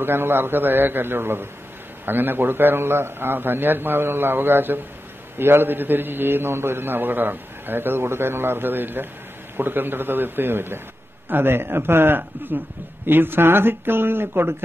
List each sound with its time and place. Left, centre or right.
0.0 s a man's voice: right